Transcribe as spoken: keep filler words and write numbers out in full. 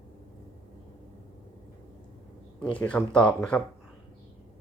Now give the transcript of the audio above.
นี่คือคำตอบนะครับ